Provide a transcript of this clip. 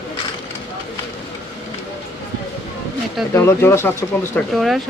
এটা হলো জোড়া 750 টাকা। জোড়া।